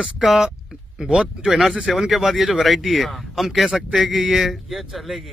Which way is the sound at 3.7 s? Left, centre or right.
Right.